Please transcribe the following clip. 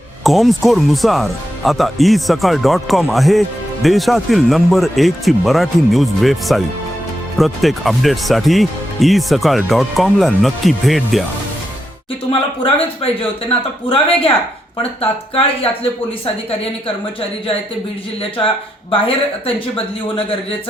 Comscore नुसार आता isakal.com आहे देशातील नंबर 1 ची मराठी न्यूज वेबसाईट. प्रत्येक अपडेटसाठी isakal.com ला नक्की भेट द्या. की तुम्हाला पुरावेच पाहिजे होते ना, आता पुरावे घ्या, पण तात्काळ यातले पोलीस अधिकारी आणि कर्मचारी जे आहेत ते बीड जिल्ह्याच्या बाहेर त्यांची बदली होणं गरजेचं.